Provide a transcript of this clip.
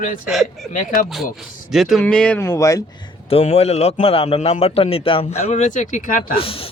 রয়েছে makeup box. যেহেতু মেয়ের মোবাইল, তো মোবাইলে লক মারা, আমরা নাম্বারটা নিতাম। তারপর রয়েছে একটি কাঁটা।